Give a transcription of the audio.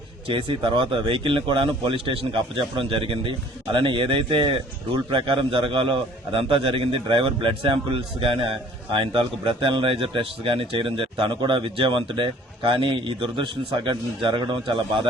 చేసి తర్వాత వెహికల్ ని కూడాను పోలీస్ స్టేషన్ కి అప్పచెప్పడం జరిగింది. అలానే ఏదైతే రూల్ ప్రకారం జరగాలో అదంతా జరిగింది. Driver blood samples గానీ ఆయన తాలూకు breath analyser test గానీ చేయడం జరిగింది. తను కూడా విద్యావంతుడే. కానీ ఈ దురదృష్టం సంఘటన జరగడం చాలా బాధ.